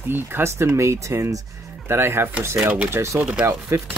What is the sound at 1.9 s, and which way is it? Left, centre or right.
Speech, right.